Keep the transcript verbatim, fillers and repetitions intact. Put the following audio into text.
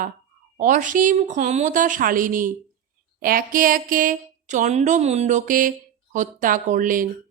অসীম ক্ষমতাশালিনী একে একে চণ্ডমুণ্ডকে হত্যা করলেন।